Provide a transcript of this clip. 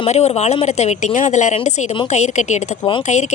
மாதிரி ஒரு வாழை மரத்தை வெட்டிங்க. அதில் ரெண்டு சைடுமும் கயிறு கட்டி எடுத்துக்குவோம். கயிறு.